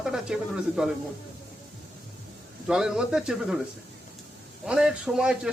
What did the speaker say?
মাথাটা চেপে ধরেছে জলের মধ্যে, জলের মধ্যে চেপে ধরেছে। অনেক সময়।